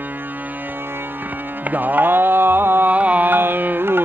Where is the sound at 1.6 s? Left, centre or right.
Right.